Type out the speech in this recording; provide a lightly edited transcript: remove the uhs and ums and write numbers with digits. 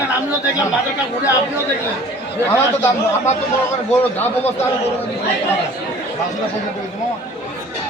আমিও দেখলাম বাজারটা ঘুরে, আপনিও দেখলেন। আমার তো দাম, আমার তো মনে করেন গরু গাব অবস্থা, আমি গরু 5,000 পর্যন্ত গেছি মামা।